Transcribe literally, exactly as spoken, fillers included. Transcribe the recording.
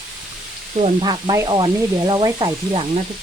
ส่วนผักใบอ่อนนี่เดี๋ยวเราไว้ใส่ทีหลังนะทุก